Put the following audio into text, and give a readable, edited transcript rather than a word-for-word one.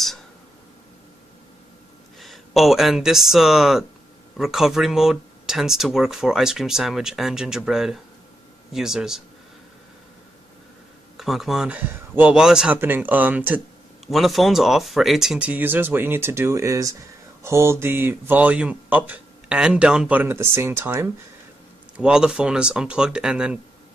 Oh, and this recovery mode tends to work for Ice Cream Sandwich and Gingerbread users. Come on, come on. Well, while it's happening, when the phone's off for AT&T users, what you need to do is hold the volume up and down button at the same time while the phone is unplugged, and then